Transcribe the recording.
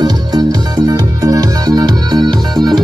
(no speech)